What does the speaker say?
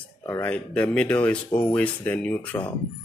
All right, the middle is always the neutral.